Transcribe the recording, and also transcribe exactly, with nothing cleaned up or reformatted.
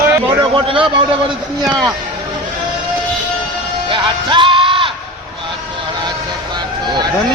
બાવડે ગોટી લો, બાવડે ગોટી ધનિયા.